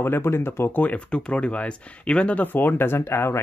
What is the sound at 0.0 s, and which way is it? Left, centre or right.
Speech, left.